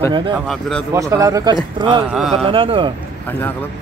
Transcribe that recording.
Ham operator Boshqalar ro'kach qilib turib ovqatlanadi. Aynan qilib.